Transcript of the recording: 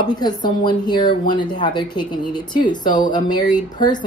Because someone here wanted to have their cake and eat it too. So a married person.